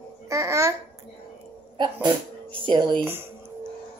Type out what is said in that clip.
Uh-uh. Silly.